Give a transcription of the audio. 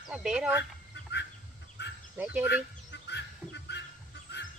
Là bé thôi. Bé chơi đi.